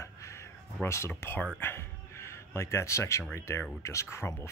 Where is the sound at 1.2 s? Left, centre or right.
Left.